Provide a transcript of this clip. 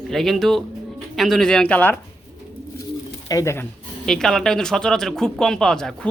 এটা কিন্তু Indonesian colour. এই দেখেন, এই কালারটা কিন্তু সচরাচর খুব কম পাওয়া যায়, খুব।